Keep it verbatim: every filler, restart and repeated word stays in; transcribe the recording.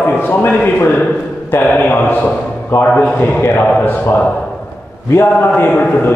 You. So many people tell me also, God will take care of us, Father. We are not able to do.